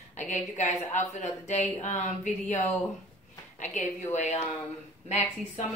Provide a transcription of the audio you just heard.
I gave you guys an outfit of the day video. I gave you a maxi summer.